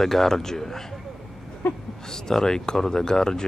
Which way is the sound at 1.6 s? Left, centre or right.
Left.